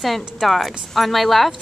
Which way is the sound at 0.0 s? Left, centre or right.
Centre.